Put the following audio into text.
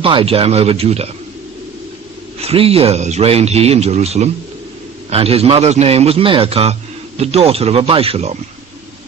Abijam over Judah. 3 years reigned he in Jerusalem, and his mother's name was Maacah, the daughter of Abishalom.